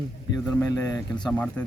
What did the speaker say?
ಇದ್ರ ಮೇಲೆ ಕೆಲಸ ಮಾಡ್ತಾ.